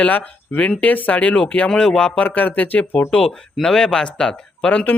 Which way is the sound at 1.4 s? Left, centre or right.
Left.